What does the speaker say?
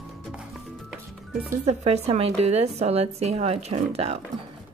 This is the first time I do this, so let's see how it turns out.